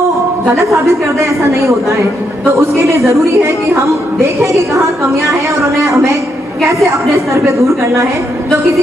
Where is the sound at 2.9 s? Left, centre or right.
Right.